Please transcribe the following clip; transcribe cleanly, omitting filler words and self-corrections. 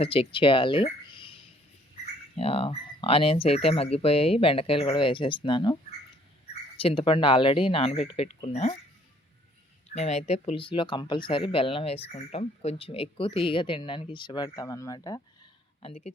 Check చేయాలి. Onions అయితే మగ్గిపోయాయి. బెండకాయలు కూడా వేసేస్తున్నాను. చింతపండు ఆల్రెడీ నానబెట్టి పెట్టుకున్నా. మేమైతే పులుసులో కంపల్సరీ బెల్లం వేసుకుంటాం. కొంచెం ఎక్కువ తీయగా తినడానికి ఇష్టపడతాం అనమాట. అందుకే.